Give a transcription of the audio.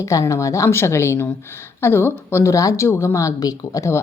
ಕಾರಣವಾದ ಅಂಶಗಳೇನು? ಅದು ಒಂದು ರಾಜ್ಯ ಉಗಮ ಆಗಬೇಕು ಅಥವಾ.